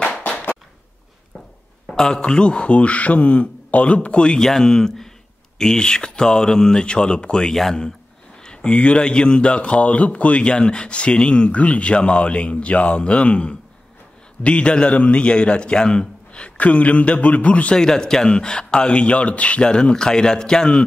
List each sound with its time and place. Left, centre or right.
1.9 s a man's voice: centre
2.1 s speech: left
4.4 s speech: centre
8.4 s a sound: centre
8.7 s speech: left
17.7 s speech: centre